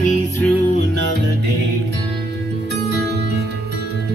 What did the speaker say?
Me through another day.